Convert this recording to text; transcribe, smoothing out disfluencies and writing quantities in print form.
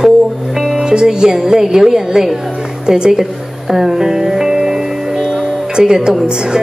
哭，就是眼泪流眼泪的这个动作。